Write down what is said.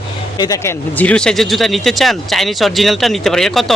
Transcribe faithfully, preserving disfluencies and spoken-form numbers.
এই দেখেন, জিরো সাইজের জুতা নিতে চান, চাইনিজ অরিজিনালটা নিতে পারেন। এর কত?